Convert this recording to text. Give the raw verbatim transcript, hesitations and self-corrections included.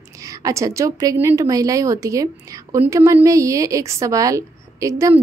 अच्छा, जो प्रेग्नेंट महिलाएं होती है उनके मन में ये एक सवाल एकदम।